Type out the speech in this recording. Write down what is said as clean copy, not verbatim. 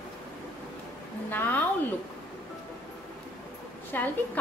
Now look. Shall we